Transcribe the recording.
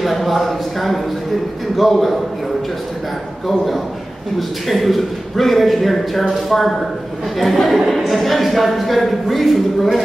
Like a lot of these communes, it didn't go well. You know, it just did not go well. He was a brilliant engineer and a terrible farmer. And again, he's got a degree from the Berlin